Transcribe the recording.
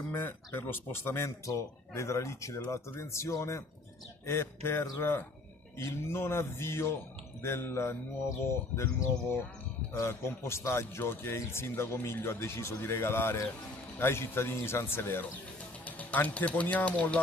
Per lo spostamento dei tralicci dell'alta tensione e per il non avvio del nuovo compostaggio che il sindaco Miglio ha deciso di regalare ai cittadini di San Severo. Anteponiamo la